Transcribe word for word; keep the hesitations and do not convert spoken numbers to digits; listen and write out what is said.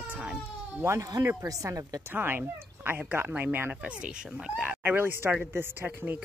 Time. one hundred percent of the time, I have gotten my manifestation like that. I really started this technique.